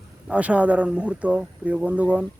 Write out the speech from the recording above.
অসাধারণ মুহূর্ত প্রিয় বন্ধুগণ।